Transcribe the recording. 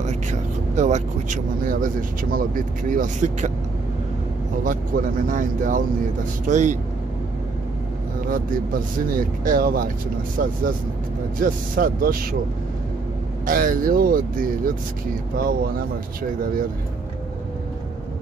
Nekako, evo ovako ćemo, nema veze što će malo biti kriva slika. Ovako nam je najidealnije da stoji. Radi brzine, e ovaj će nas sad zeznut, pa gdje sad došao? E ljudi, ljudski, pa ovo ne može čovjek da vjeruje.